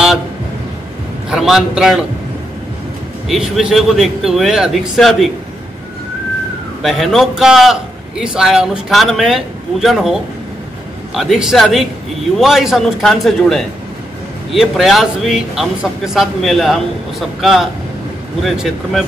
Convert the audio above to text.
धर्मांतरण, इस विषय को देखते हुए अधिक से अधिक बहनों का इस अनुष्ठान में पूजन हो, अधिक से अधिक युवा इस अनुष्ठान से जुड़े, ये प्रयास भी हम सबके साथ मिला, हम सबका पूरे क्षेत्र में।